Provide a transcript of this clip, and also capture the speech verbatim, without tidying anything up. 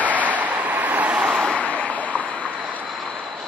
(no speech)